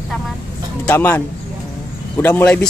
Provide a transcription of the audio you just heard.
Taman. Di taman. Udah mulai bisa.